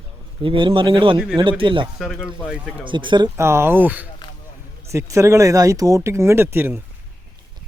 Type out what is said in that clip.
ഈ പേരും പറഞ്ഞ് ഇങ്ങോട്ട് വന്ന് ഇങ്ങോട്ട് എത്തിയല്ലോ. സിക്സർ, ആ ഓ, സിക്സറുകൾ ഇതാ ഈ തോട്ടിക്ക് ഇങ്ങോട്ട് എത്തിയിരുന്നു.